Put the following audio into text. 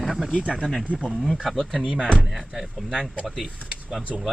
ครับเมื่อกี้จากตำแหน่งที่ผมขับรถคันนี้มานะฮะใช่ผมนั่งปกติความสูง